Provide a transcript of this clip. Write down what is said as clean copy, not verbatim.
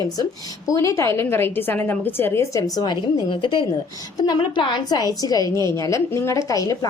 സ്റ്റെംസും Pune Thailand varieties ആണെങ്കിൽ നമുക്ക് ചെറിയ സ്റ്റെംസും ആയിരിക്കും നിങ്ങൾക്ക് തരുന്നത്. അപ്പം നമ്മൾ പ്ലാന്റ്സ് അയച്ചു കഴിഞ്ഞ് കഴിഞ്ഞാലും നിങ്ങളുടെ കയ്യിൽ